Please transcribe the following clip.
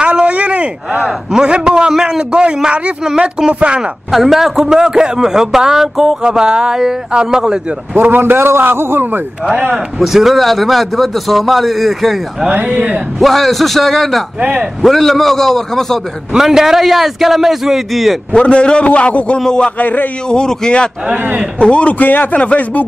Waxaa loo yidhi muxibba waa micni gooy, macriifna meedkuma facna. Almaaku mooke muxubaanku qabaaye aan maqli jira. War Mandheero waxaa ku kulmay wasiirrada arrimaha dibadda Soomaaliya iyo Kenya. Waxay isu sheegeenna weli lama oga oo war kama soo bixin. Mandheero yaa iskale ma isweydiiyeen? War Nairobi waxa ku kulma waa Khayre iyo Uhuru Kenyatta. Uhuru Kenyattana Facebook.